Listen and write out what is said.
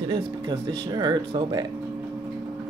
To this because this shirt hurts so bad.